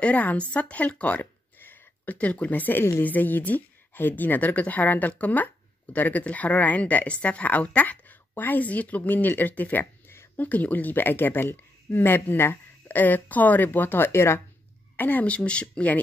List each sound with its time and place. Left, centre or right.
0.0 s speech: left
1.2 s a sound: left
2.1 s a woman's voice: left
15.0 s speech: left